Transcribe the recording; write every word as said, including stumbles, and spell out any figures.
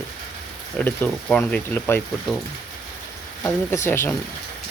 എടുത്തു, കോൺക്രീറ്റിൽ പൈപ്പ് ഇട്ടു. അതിനൊക്കെ ശേഷം.